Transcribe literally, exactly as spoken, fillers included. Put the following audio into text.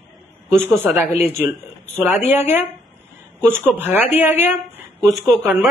कुछ को सदा के लिए सुला दिया गया, कुछ को भगा दिया गया, कुछ को कन्वर्ट।